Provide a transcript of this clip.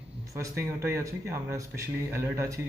First thing ওটাই আছে কি আমরা স্পেশালি অ্যালার্ট আছি।